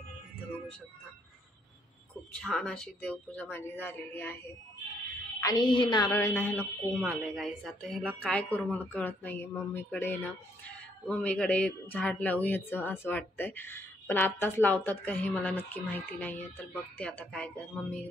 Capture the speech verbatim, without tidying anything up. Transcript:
इथं बघू शकता, खूप छान अशी देवपूजा माझी झालेली आहे. आणि हे नारळ आहे ना, ह्याला कोंब आलं आहे गाईस. आता ह्याला काय करू मला कळत नाही आहे. मम्मीकडे ना, मम्मीकडे झाड लावू ह्याचं असं वाटतंय, पण आत्ताच लावतात का हे मला नक्की माहिती नाही आहे. तर बघते आता काय कर मम्मी.